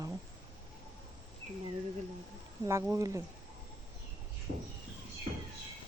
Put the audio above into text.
লাগবো গেলে।